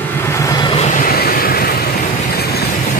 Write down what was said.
(no speech)